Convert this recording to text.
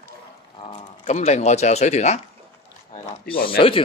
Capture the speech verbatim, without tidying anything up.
啊，咁另外就有水豚啦。係啦。呢個係咩？水豚。